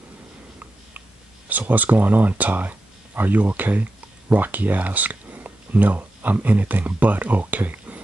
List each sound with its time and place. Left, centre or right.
1.5 s speech: right